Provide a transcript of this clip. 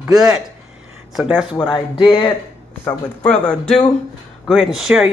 Good. So that's what I did. So with further ado, go ahead and share.